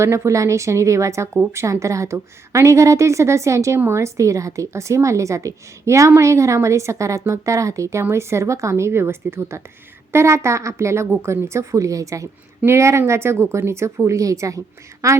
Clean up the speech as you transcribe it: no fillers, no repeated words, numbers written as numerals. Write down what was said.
फुलाने शनिदेवाचा कोप शांत राहतो आणि घरातील सदस्यांचे मन स्थिर राहते असे मानले जाते. यामुळे घरामध्ये सकारात्मकता राहते, त्यामुळे सर्व कामे व्यवस्थित होतात. तर आता आपल्याला गोकर्णीचं फूल घ्यायचं आहे. निळ्या रंगाचं गोकर्णीचं फूल घ्यायचं आहे. आणि